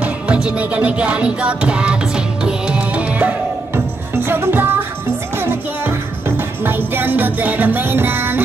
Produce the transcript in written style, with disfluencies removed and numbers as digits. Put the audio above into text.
왠지 내가 내가 아닌 것 같은 게 조금 더 새끈하게 마이덴도 대담해 난.